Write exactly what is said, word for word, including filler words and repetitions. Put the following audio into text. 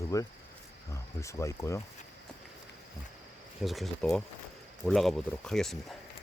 모습을 볼 수가 있고요. 계속해서 또 올라가 보도록 하겠습니다.